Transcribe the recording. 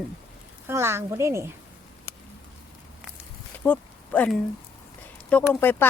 ข้างล่างพุ้นนี่นี่ ปุ๊บ อัน ตกลงไปป่